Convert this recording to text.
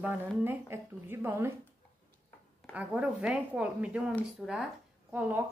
Banana, né? É tudo de bom, né? Agora eu venho, me dei uma misturada, coloco.